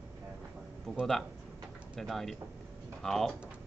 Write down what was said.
不够大，再大一点。好。